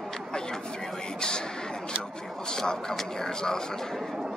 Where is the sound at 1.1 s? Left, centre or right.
Left.